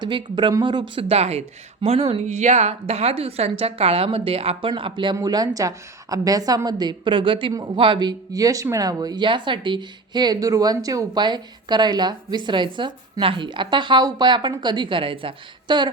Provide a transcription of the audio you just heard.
सात्विक ब्रह्मरूपसुद्धा आहेत. म्हणून या 10 दिवसांच्या काळामध्ये आपण आपल्या मुलांच्या अभ्यासामध्ये प्रगती व्हावी, यश मिळावं यासाठी हे दुर्वांचे उपाय करायला विसरायचं नाही. आता हा उपाय आपण कधी करायचा? तर